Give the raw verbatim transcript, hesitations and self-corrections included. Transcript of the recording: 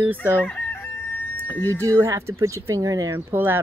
So you do have to put your finger in there and pull out.